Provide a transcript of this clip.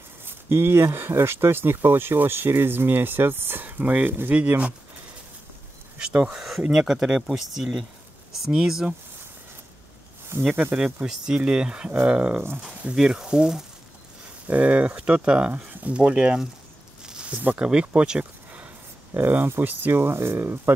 И что с них получилось через месяц? Мы видим, что некоторые пустили снизу, некоторые пустили вверху, кто-то более с боковых почек пустил.